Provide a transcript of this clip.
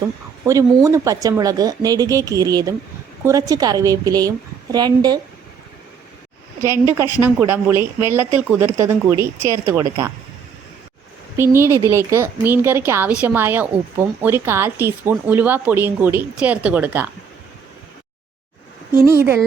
ഒരു 3 പച്ചമുളക് നെടുകെ കീറിയതും കുറച്ച് കറിവേപ്പിലയും രണ്ട് കഷ്ണം കുടംപുളി വെള്ളത്തിൽ കുതിർത്തതും കൂടി ചേർത്ത് കൊടുക്കാം. പിന്നീട് ഇതിലേക്ക് മീൻകറിക്ക് ആവശ്യമായ ഉപ്പും ഒരു 1/4 ടീസ്പൂൺ ഉലുവാപ്പൊടിയും കൂടി ചേർത്ത് കൊടുക്കാം. ഇനി ഇതെല്ലാം